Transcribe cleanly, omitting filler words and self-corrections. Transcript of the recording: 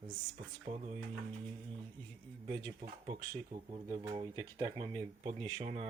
Spod spodu i będzie po krzyku, kurde, bo i tak, i tak mam je podniesione.